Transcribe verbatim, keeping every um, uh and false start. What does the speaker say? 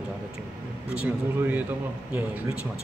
아래쪽 여기 붙이면서 모서리에다가 예, 예, 위치 맞춰.